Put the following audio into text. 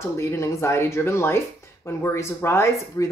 To lead an anxiety-driven life. When worries arise, breathe.